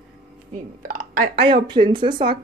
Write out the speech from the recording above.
Eierplinze, sagt